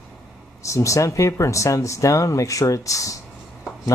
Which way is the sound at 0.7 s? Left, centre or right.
Left.